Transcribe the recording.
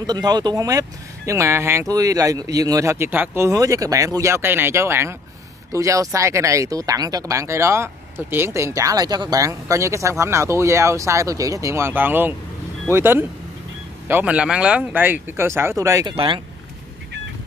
Tin thôi, tôi không ép. Nhưng mà hàng tôi là người thật việc thật, tôi hứa với các bạn, tôi giao cây này cho các bạn, tôi giao sai cây này tôi tặng cho các bạn cây đó, tôi chuyển tiền trả lại cho các bạn. Coi như cái sản phẩm nào tôi giao sai tôi chịu trách nhiệm hoàn toàn luôn, uy tín. Chỗ mình làm ăn lớn đây, cái cơ sở tôi đây các bạn.